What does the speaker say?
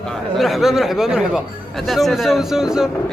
Merḥba, merḥba, merḥba. Sawl, sawl, sawl, sawl.